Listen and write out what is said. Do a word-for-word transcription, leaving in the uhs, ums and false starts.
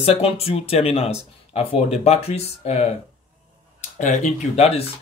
Second two terminals are for the batteries uh, uh, input, that is.